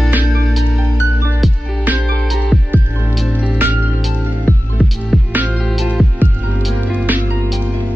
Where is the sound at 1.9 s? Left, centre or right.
Right.